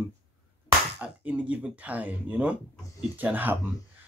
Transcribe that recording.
At any given time, you know, it can happen.